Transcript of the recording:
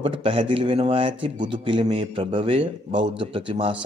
ඔබට පැහැදිලි වෙනවා ඇති බුදු පිළිමේ ප්‍රභවය, බෞද්ධ ප්‍රතිමා.